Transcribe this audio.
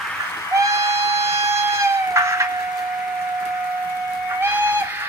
(no speech)